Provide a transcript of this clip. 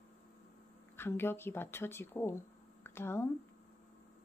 간격이 맞춰지고 그 다음.